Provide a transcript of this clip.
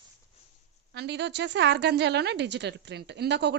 And ఇది వచ్చేసి ఆర్గంజాలోనే digital print. ఇందాక ఒక